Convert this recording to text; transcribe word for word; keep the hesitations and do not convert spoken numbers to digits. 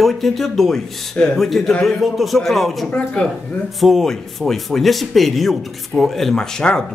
oitenta e dois. É, em oitenta e dois voltou o seu Cláudio. Para Campos, né? Foi, foi, foi. Nesse período que ficou Hélio Machado,